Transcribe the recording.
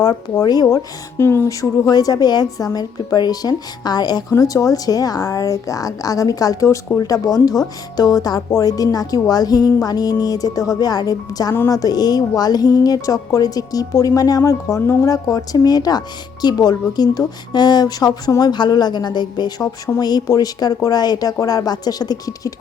পরেই ওর শুরু হয়ে যাবে এক্সামের প্রিপারেশন, আর এখনও চলছে। আর আগামীকালকে ওর স্কুলটা বন্ধ, তো তারপরের দিন নাকি ওয়াল হ্যাঙ্গিং বানিয়ে নিয়ে যেতে হবে। আর জানো না তো এই ওয়াল হ্যাঙ্গিংয়ের চক্করে যে কী পরিমাণে আমার ঘর নোংরা করছে মেয়েটা, কি বলবো। কিন্তু সব সময় ভালো লাগে না দেখবে, সব সময় এই পরিষ্কার করা, এটা করা, আর বাচ্চার সাথে খিটখিট।